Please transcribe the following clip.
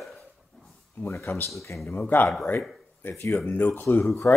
When it comes to the kingdom of God, right? If you have no clue who Christ